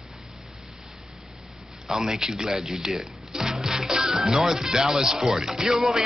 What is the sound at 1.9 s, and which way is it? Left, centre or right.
Speech, right.